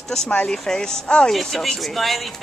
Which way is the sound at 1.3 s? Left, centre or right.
Centre.